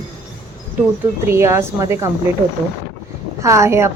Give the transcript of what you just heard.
2 to 3 आवर्समध्ये complete होतो. हा आहे.